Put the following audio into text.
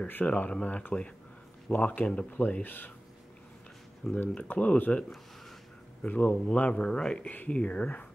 It should automatically lock into place. And then to close it, there's a little lever right here.